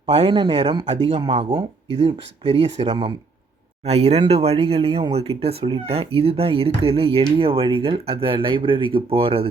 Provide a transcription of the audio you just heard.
பயண நேரம் அதிகமாகும். இது பெரிய சிரமம். நான் இரண்டு வழிகளையும் உங்கள்கிட்ட சொல்லிட்டேன். இதுதான் இருக்கிறதுலே எளிய வழிகள் அந்த லைப்ரரிக்கு போகிறது.